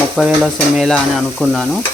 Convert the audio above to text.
30,000 వస్తే మేలా అని అనుకున్నాను.